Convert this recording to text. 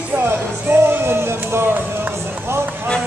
There's gold in them thar hills and.